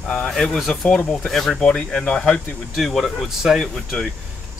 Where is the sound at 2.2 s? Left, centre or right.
Centre.